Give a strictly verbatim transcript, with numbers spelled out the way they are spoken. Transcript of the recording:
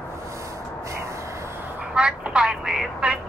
Hard to find ways, but it's